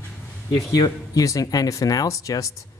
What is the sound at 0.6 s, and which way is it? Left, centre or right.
Speech, left.